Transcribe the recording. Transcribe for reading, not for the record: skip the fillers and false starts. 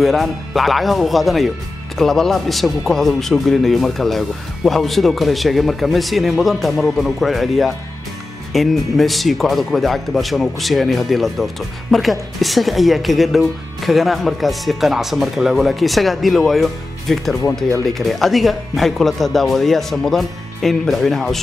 Yaraan lacagaha uu qaadanayo labalaab isagu kooxda uu soo gelinayo marka la eego. Waxa uu sidoo kale sheegay marka Messi inay mudan tahay, mar walbana uu ku celceliyaa in Messi kooxda kubadda cagta Barcelona uu kusii haynayo haddii la doorto. Marka isaga ayaa kaga dhow kagana markaasi qanacsan marka la eego, laakiin isaga haddii la waayo Victor Font ayaa la dhihi karaya. Adiga maxay kula tahay, daawadayaasa mudan in madaxweynaha cusub?